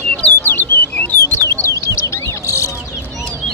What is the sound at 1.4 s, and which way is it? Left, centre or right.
Bird, left.